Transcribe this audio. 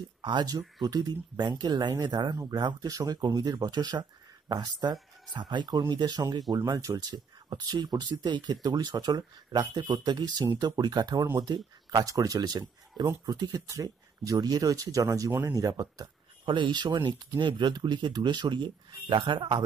আজও প্রতিদিন ব্যাংকের লাইনে দাঁড়ানো গ্রাহকদের সঙ্গে কর্মীদের বচসা, রাস্তার সাফাই কর্মীদের সঙ্গে গোলমাল চলছে। অথচ এই পরিস্থিতিতে এই ক্ষেত্রগুলি সচল রাখতে প্রত্যেকেই সীমিত পরিকাঠামোর মধ্যে কাজ করে চলেছেন এবং প্রতি ক্ষেত্রে জড়িয়ে রয়েছে জনজীবনের নিরাপত্তা। ফলে এই সময় নিত্যদিনের বিরোধগুলিকে দূরে সরিয়ে রাখার।